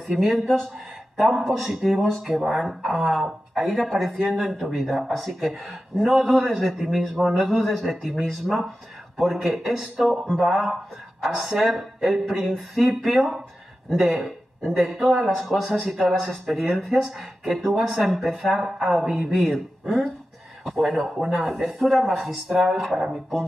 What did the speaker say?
Acontecimientos tan positivos que van a ir apareciendo en tu vida. Así que no dudes de ti mismo, no dudes de ti misma, porque esto va a ser el principio de todas las cosas y todas las experiencias que tú vas a empezar a vivir. Bueno, una lectura magistral para mi punto.